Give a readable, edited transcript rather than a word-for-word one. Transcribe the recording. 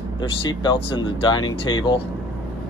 There's seat belts in the dining table.